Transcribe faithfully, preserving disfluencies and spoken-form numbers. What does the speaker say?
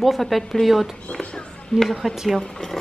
Бов опять плюет. Не захотел.